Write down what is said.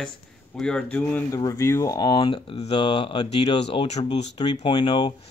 We are doing the review on the Adidas Ultraboost 3.0.